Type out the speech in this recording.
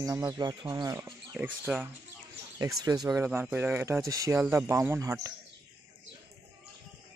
Number প্ল্যাটফর্মে extra express বগেরা দাঁড় করে রাখা। এটা হচ্ছে শিয়ালদা বামনহাট।